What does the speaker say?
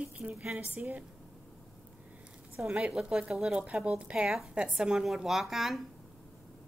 Can you kind of see it? So it might look like a little pebbled path that someone would walk on.